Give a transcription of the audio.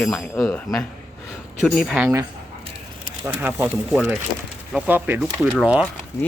ยนใหม่เออเห็นไหม ชุดนี้แพงนะ ราคาพอสมควรเลย แล้วก็เปลี่ยนลูกปืนล้อ